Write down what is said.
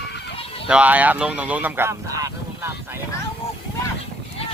แต่ว่าไอ้อาร์ตลงต้องลงน้ำกัน น้ำสะอาดครับผมน้ำใสครับ